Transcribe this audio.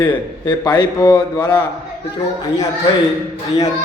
એ pipe દ્વારા મિત્રો અહીંયા થઈ અહીંયા.